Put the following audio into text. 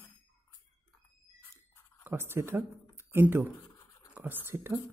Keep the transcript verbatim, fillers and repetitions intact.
Cos theta into cos theta.